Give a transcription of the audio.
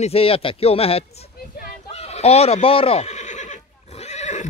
Izéljetek, jó, mehetsz. Arra, balra!